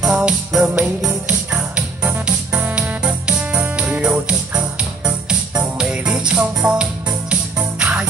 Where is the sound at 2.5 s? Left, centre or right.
Right.